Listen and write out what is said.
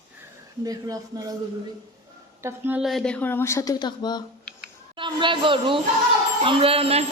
দেখরা আপনারা গরুরে। আপনারা দেখুন, আমার সাথেউ থাকবা। আমরা গরু, আমরা অনেক।